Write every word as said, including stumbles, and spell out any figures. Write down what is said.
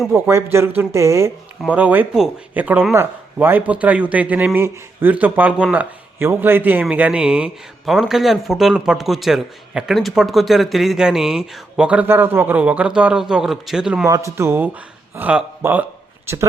ఒకవైపు జరుగుతుంటే మరోవైపు ఇక్కడ ఉన్న వాయుపుత్ర యూత్ అయితేనేమి, వీరితో పాల్గొన్న యువకులైతే ఏమి కానీ పవన్ కళ్యాణ్ ఫోటోలు పట్టుకొచ్చారు. ఎక్కడి నుంచి పట్టుకొచ్చారో తెలియదు కానీ ఒకరి తర్వాత ఒకరు, ఒకరి తర్వాత ఒకరు చేతులు మార్చుతూ ఆ, బ- చిత్ర.